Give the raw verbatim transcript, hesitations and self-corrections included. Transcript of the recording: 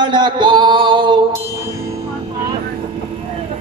Lakaw.